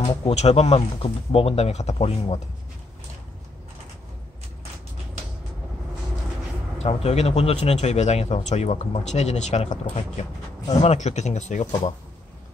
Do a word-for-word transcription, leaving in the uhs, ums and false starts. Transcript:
먹고 절반만 그 먹은 다음에 갖다 버리는 것 같아. 자, 아무튼 여기는 곤조치는 저희 매장에서 저희와 금방 친해지는 시간을 갖도록 할게요. 얼마나 귀엽게 생겼어요. 이것 봐봐.